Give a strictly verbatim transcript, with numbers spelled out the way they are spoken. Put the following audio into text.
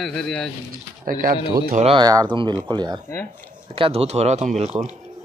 अरे क्या धूत हो रहा हो यार तुम बिल्कुल यार, क्या धूत हो रहा हो तुम बिल्कुल।